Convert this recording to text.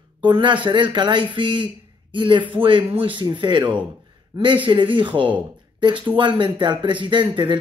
con Nasser El Khelaifi y le fue muy sincero. Messi le dijo textualmente al presidente del